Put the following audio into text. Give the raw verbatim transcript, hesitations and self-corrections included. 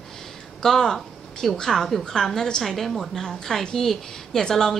ก็ผิวขาวผิวคล้ำน่าจะใช้ได้หมดนะคะ ใครที่อยากจะลอง